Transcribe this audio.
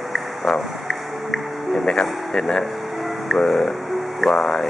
เอา เห็นไหมครับ เห็นนะฮะ W Y.